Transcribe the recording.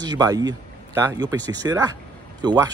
De Bahia, tá? E eu pensei, será que eu acho?